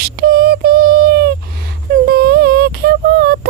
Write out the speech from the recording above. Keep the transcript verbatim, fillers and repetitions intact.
দিয়ে দেখব।